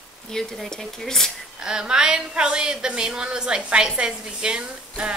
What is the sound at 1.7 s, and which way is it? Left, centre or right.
A woman's voice, centre.